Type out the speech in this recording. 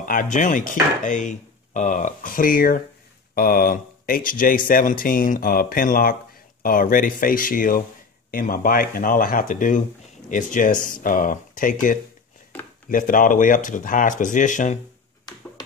I generally keep a clear HJ17 Pinlock ready face shield in my bike, and all I have to do is just take it, lift it all the way up to the highest position.